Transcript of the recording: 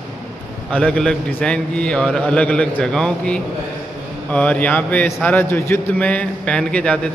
अलग अलग डिज़ाइन की और अलग अलग जगहों की। और यहाँ पे सारा जो युद्ध में पहन के जाते थे।